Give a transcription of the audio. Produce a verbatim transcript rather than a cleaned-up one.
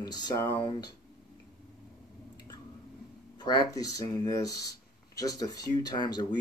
Sound. Practicing this just a few times a week.